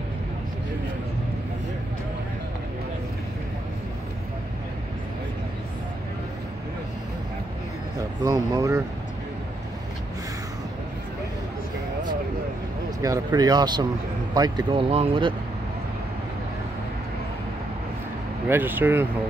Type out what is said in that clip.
Got a blown motor. It's got a pretty awesome bike to go along with it. Registered